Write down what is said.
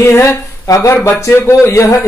है। अगर बच्चे को यह